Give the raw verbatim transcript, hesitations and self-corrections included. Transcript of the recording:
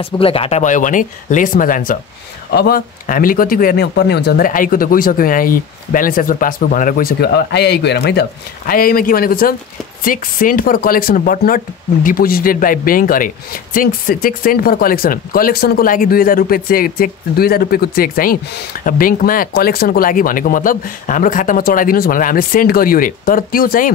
पासबुकलाई घाटा भयो भने लेसमा जान्छ। अब हामीले कतिको हेर्ने पर्ने हुन्छ भन्दाखेरि आईको त गइसक्यो, यहाँ balance as per passbook भनेर गइसक्यो। अब आइआईको हेरौँ है त। आइआईमा के भनेको छ? Cheque sent for collection but not deposited by bank अरे। Cheque cheque sent for collection, कलेक्सनको लागि दुई हजार रुपियाँ चेक चेक दुई हजार रुपियाँको चेक चाहिँ ब्याङ्कमा कलेक्सनको लागि भनेको मतलब हाम्रो खातामा चढाइदिनुहोस् भनेर हामीले सेन्ड गरियो अरे, तर त्यो चाहिँ।